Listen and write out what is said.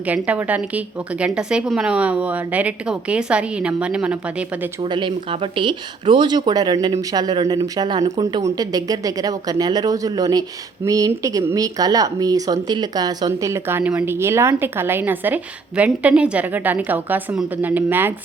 గంట అవ్వడానికి ఒక గంట సేపు మనం డైరెక్ట్గా ఒకేసారి ఈ నెంబర్ని మనం పదే పదే చూడలేము కాబట్టి రోజు కూడా 2 నిమిషాలు 2 నిమిషాలు అనుకుంటూ ఉంటే దగ్గర దగ్గర ఒక నెల రోజుల్లోనే మీ ఇంటికి మీ కళ, మీ సొంతిల్లు కానివ్వండి, ఎలాంటి కళ అయినా సరే వెంటనే జరగడానికి అవకాశం ఉంటుందండి.